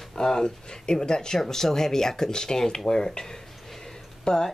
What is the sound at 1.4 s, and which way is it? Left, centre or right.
Speech, centre.